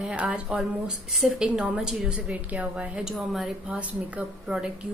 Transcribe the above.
आज ऑलमोस्ट सिर्फ एक नॉर्मल चीज़ों से क्रिएट किया हुआ है जो हमारे पास मेकअप प्रोडक्ट।